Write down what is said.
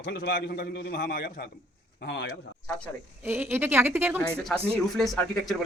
অখণ্ড সভাদি সংকাশিন্ত মহামায়া প্রসাদম মহামায়া প্রসাদ। ছাদ ছাড়ে। এটা কি আগে থেকে এরকম? হ্যাঁ, এটা ছাদ নেই, রুফলেস আর্কিটেকচার।